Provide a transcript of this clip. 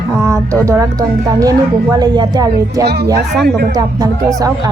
তো দৰাক দাঙি আনি বহুৱালে ইয়াতে আৰু এতিয়া বিয়া চাম, লগতে আপোনালোকেও চাওক।